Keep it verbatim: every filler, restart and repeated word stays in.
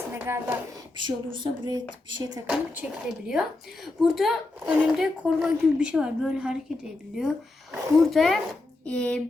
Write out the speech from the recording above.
Galiba bir şey olursa buraya bir şey takılıp çekilebiliyor. Burada önünde koruma gibi bir şey var. Böyle hareket ediliyor. Burada e,